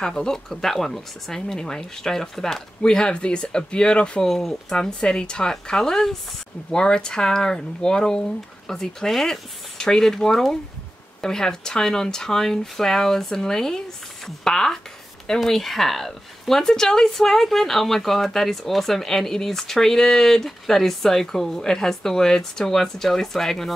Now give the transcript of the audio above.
Have a look. That one looks the same anyway, straight off the bat. We have these beautiful sunsetty type colours. Waratah and wattle, Aussie plants, treated wattle. And we have tone on tone flowers and leaves, bark. And we have Once a Jolly Swagman. Oh my god, that is awesome. And it is treated. That is so cool. It has the words to Once a Jolly Swagman.